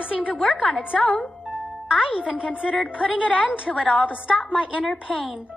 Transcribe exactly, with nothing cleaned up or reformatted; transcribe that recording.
Seemed to work on its own. I even considered putting an end to it all to stop my inner pain.